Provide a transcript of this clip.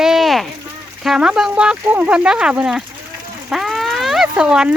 ค่ะมาเบิ่งบ่อกุ้งเพิ่นเด้อค่ะพุ่นน่ะ ป้าสอน